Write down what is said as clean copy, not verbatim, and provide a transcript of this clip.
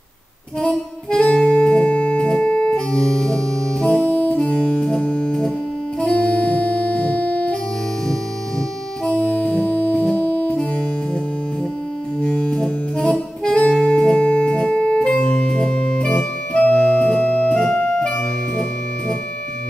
(no speech)